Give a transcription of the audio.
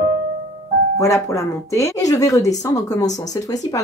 Voilà pour la montée. Et je vais redescendre en commençant cette fois-ci par